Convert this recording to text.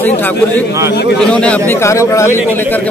सिंह ठाकुर जी, जिन्होंने अपनी कार्यप्रणाली को लेकर के।